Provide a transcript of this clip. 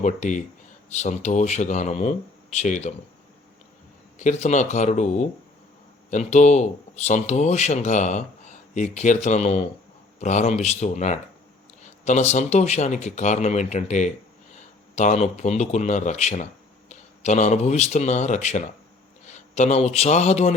బట్టి సంతోషగానము చేయుదము. కీర్తనాకారుడు ఎంతో సంతోషంగా ఈ కీర్తనను ప్రారంభిస్తూ ఉన్నాడు. తన సంతోషానికి కారణం ఏంటంటే తాను పొందుకున్న రక్షణ, తను అనుభవిస్తున్న రక్షణ, తన ఉత్సాహధ్వని.